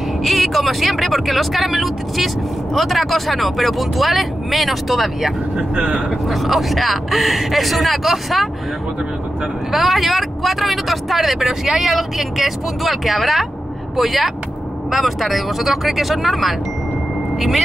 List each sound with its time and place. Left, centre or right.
0.2 s speech: centre
5.6 s speech: right
6.2 s speech: centre
9.7 s speech: centre